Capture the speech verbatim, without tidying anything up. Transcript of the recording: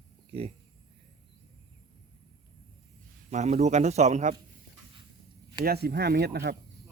โอเค มามาดูการทดสอบกันครับ ระยะ สิบห้า เมตรนะครับ